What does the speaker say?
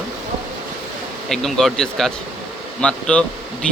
একদম গর্জিয়াস কাজ, মাত্র।